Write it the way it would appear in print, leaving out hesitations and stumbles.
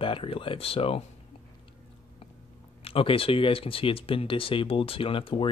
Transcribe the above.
Battery life. So okay, so you guys can see it's been disabled, so you don't have to worry.